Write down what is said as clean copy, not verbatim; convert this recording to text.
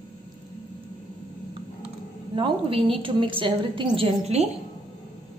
Now we need to mix everything gently.